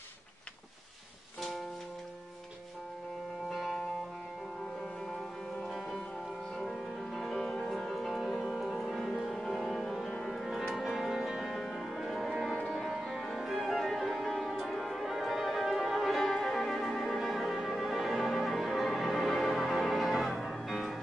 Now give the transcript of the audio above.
(no speech)